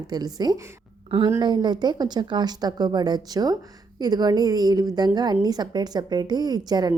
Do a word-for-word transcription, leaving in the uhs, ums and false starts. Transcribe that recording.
తెలిసి. ఆన్లైన్లో అయితే కొంచెం కాస్ట్ తక్కువ పడవచ్చు. ఇదిగోండి, ఈ విధంగా అన్నీ సపరేట్ సపరేట్ ఇచ్చారనమాట.